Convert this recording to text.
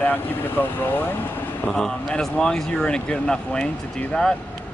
Down, keeping the boat rolling. And as long as you're in a good enough lane to do that,